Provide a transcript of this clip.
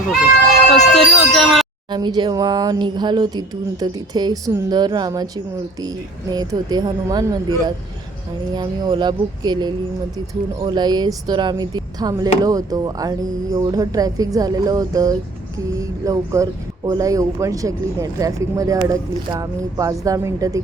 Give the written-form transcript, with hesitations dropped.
कसतरी होतंय मला. आम्ही जेव्हा निघालो तिथून, तर तिथे एक सुंदर रामाची मूर्ती नेत होते हनुमान मंदिरात आणि आम्ही ओला बुक केलेली. मग तिथून ओला येस तर आम्ही ती थांबलेलो होतो आणि एवढं ट्रॅफिक झालेलं होतं की लवकर ओला येऊ पण शकली नाही, ट्रॅफिकमध्ये अडकली. तर आम्ही 5-10 मिनटं.